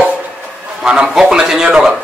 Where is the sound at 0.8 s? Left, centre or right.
Centre.